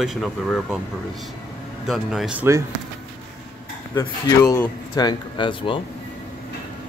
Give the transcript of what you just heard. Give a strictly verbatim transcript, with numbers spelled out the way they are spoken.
Of the rear bumper is done nicely. The fuel tank as well.